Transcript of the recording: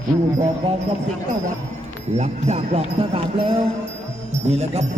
ผู้ต่อกรกับสิงห์ตะวันหลังจากหลอกสนามแล้ว นี่แหละครับ